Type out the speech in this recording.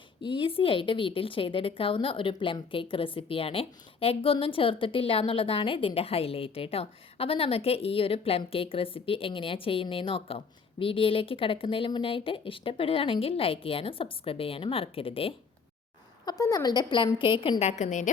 Easy ആയിട്ട് വീട്ടിൽ ചെയ്തെടുക്കാവുന്ന ഒരു പ്ലം കേക്ക് റെസിപ്പിയാണ്. എഗ്ഗൊന്നും ചേർത്തിട്ടില്ല എന്നുള്ളതാണ് ഇതിന്റെ ഹൈലൈറ്റ് കേട്ടോ. അപ്പോൾ നമുക്ക് ഈ ഒരു plum cake recipe എങ്ങനെയാണ് ചെയ്യുന്നതെന്ന് നോക്കാം. വീഡിയോയിലേക്ക് കടക്കുന്നതിന് മുന്നായിട്ട് ഇഷ്ടപ്പെടുകയാണെങ്കിൽ ലൈക്ക് ചെയ്യാനും സബ്സ്ക്രൈബ് ചെയ്യാനും മറക്കരുതേ. അപ്പോൾ നമ്മളുടെ പ്ലം കേക്ക് ഉണ്ടാക്കുന്നതിന്റെ